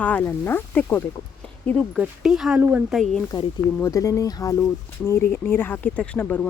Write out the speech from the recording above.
ಹಾಲನ್ನು ತೆಕ್ಕೋಬೇಕು. ಇದು ಗಟ್ಟಿ ಹಾಲು ಅಂತ ಏನು ಕರಿತೀವಿ, ಮೊದಲನೇ ಹಾಲು ನೀರು ಹಾಕಿದ ತಕ್ಷಣ ಬರುವ.